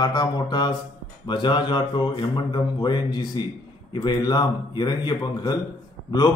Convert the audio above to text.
Tata Motors, Bajaj Auto, M&M, ONGC இவையெல்லாம் இறங்கிய பங்குகள்.